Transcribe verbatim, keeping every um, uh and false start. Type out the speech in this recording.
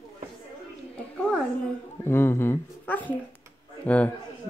É claro, né? Uhum. Fácil. É.